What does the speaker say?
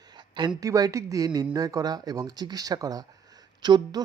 Antibiotic দিয়ে নির্ণয় করা এবং চিকিৎসা করা 14।